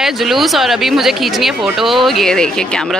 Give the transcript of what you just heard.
है जुलूस और अभी मुझे खींचनी है फोटो। ये देखिए कैमरा।